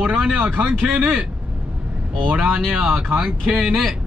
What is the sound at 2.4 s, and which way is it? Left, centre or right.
Speech, right.